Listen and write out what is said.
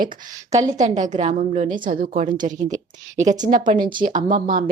కల్లితండ గ్రామంలోనే చదువుకోవడం జరిగింది. ఇక చిన్నప్పటి నుంచి అమ్మమ్మ.